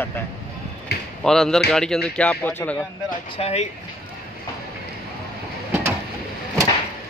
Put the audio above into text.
आता है। और अंदर गाड़ी के अंदर क्या आपको अच्छा लगा? अंदर अच्छा है।